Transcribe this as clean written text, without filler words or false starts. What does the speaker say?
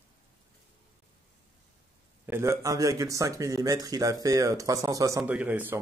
Et le 1,5 mm, il a fait 360 degrés sur